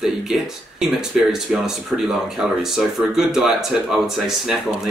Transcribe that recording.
that you get. Mixed berries, to be honest, are pretty low in calories. So for a good diet tip, I would say snack on